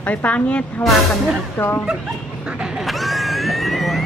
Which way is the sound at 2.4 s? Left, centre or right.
Right.